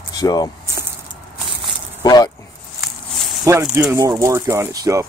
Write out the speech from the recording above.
So, but plan on doing more work on it stuff.